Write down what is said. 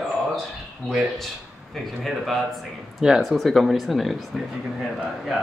Which you can hear the birds singing. Yeah, it's also gone really sunny. Which is If you can hear that, yeah.